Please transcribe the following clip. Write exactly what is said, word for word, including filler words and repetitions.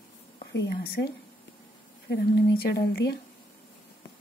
फिर यहाँ से फिर हमने नीचे डाल दिया।